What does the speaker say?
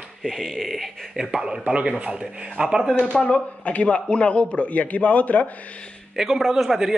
Jeje, el palo que no falte. Aparte del palo, aquí va una GoPro y aquí va otra. He comprado dos baterías.